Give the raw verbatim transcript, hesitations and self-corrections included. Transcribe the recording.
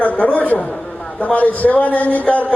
કરું છું. તમારી સેવાને અંગીકાર.